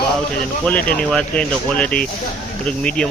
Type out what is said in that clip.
ભાવ છે. અને ક્વોલિટીની વાત કરીએ તો ક્વોલિટી થોડીક મીડિયમ.